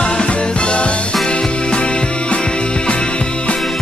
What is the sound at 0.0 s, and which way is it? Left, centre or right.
Music, left.